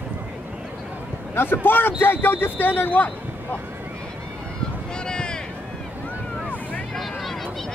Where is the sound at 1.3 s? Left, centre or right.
Left.